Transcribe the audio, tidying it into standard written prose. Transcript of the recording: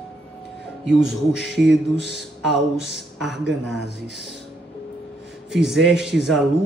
e os rochedos aos arganazes. Fizestes a